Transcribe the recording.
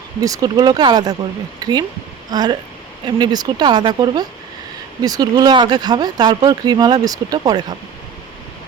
বিস্কুটগুলোকে আলাদা করবে, ক্রিম আর এমনি বিস্কুটটা আলাদা করবে। বিস্কুটগুলো আগে খাবে, তারপর ক্রিমওয়ালা বিস্কুটটা পরে খাবে।